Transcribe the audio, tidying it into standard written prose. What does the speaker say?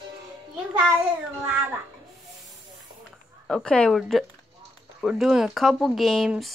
You found in the lava. Okay, we're doing a couple games.